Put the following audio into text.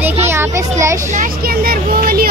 देखिए यहाँ पे स्लैश के अंदर वो वाली।